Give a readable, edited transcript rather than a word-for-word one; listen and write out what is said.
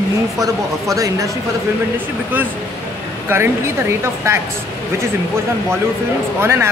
Move for the industry, for the film industry, because currently the rate of tax which is imposed on Bollywood films on an